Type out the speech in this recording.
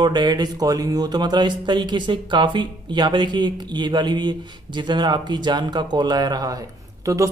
Dad is calling you. तो मतलब इस तरीके से काफ़ी यहाँ पे देखिए एक ये वाली भी जितेंद्र आपकी जान का कॉल आ रहा है। तो दोस्तों।